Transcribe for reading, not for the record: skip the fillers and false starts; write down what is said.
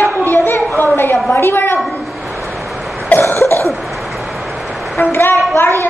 கூடியது அவருடைய வடிவழகு. வாழிய.